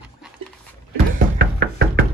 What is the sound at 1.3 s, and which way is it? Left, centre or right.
Music, right.